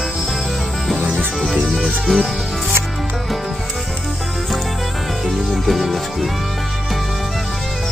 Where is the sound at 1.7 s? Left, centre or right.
Centre.